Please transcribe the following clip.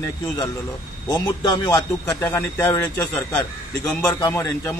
Accused जाल्लो. हो मुद्दो आमी वाहतूक खात्याक आनी त्या वेळेचे सरकार दिगंबर कामत हेंच्या.